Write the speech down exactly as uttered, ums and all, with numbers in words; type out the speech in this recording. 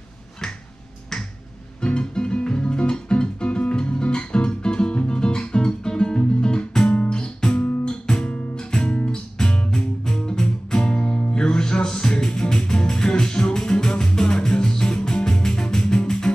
Eu já sei porque choras, palhaço.